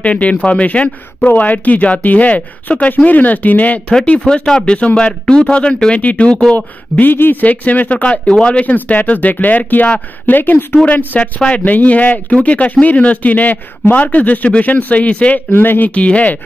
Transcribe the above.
Information provide की जाती है। सो कश्मीर यूनिवर्सिटी ने 31 दिसंबर 2022 को BG 6 semester का evaluation status declare किया, लेकिन स्टूडेंट सेटिस्फाइड नहीं है क्योंकि कश्मीर यूनिवर्सिटी ने मार्क्स डिस्ट्रीब्यूशन सही से नहीं की है।